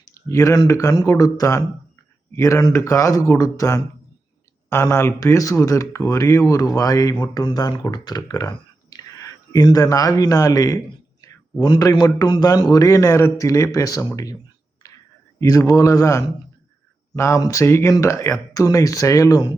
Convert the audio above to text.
இரண்டு கண் கொடுத்தான், இரண்டு காது கொடுத்தான், ஆனால் பேசுவதற்கு ஒரே ஒரு வாயை மட்டும்தான் கொடுத்திருக்கிறான். இந்த நாவினாலே ஒன்றை மட்டும்தான் ஒரே நேரத்திலே பேச முடியும். இதுபோலதான் நாம் செய்கின்ற அத்துணை செயலும்.